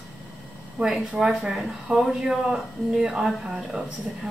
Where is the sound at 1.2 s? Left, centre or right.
Centre.